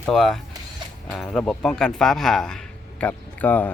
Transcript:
ตัว ระบบป้องกันฟ้าผ่ากับก็